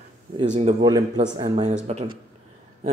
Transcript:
using the volume plus and minus button.